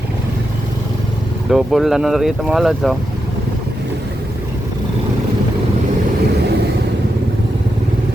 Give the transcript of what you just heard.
Double ano na rito mga lods, oh.